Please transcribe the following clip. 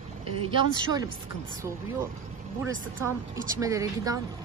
Yalnız şöyle bir sıkıntısı oluyor. Burası tam içmelere giden